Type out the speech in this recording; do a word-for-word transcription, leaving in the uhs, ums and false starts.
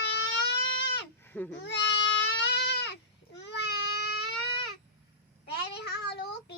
แม่ แม่ แต่ที่เฮาลูก